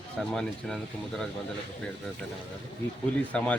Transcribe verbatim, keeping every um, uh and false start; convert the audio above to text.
సన్మానించినందుకు ముదిరాజ్ బంధువులకు పేరు పేరు ధన్యవాదాలు. ఈ కూలీ సమాజ.